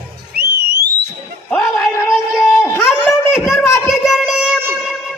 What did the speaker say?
हो भाई, नमस्ते. Hello mister, what is your name?